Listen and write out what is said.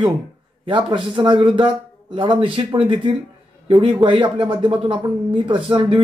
घेऊन या प्रशासनाविरोधात लढा निश्चितपणे देतील, एवढी ग्वाही आपल्या माध्यमातून मी प्रशासनाला देऊ.